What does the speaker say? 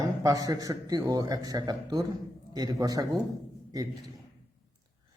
561 ও 171 এর গসাগু A3।